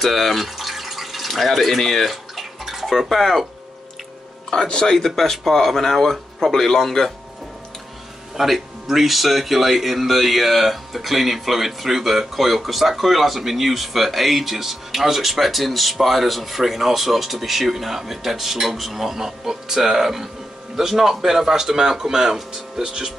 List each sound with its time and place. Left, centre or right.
0.0 s speech: centre
2.0 s bathtub: centre
2.9 s speech: centre
4.6 s speech: left
4.9 s speech: centre
8.4 s speech: centre